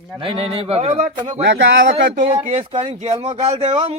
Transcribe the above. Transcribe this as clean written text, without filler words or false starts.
નહીં નહીં નહીં બગડે. બરોબર, તમે કોઈ નકા આ વખત તો કેસ કરીને જેલમાં ગાલ દે હો.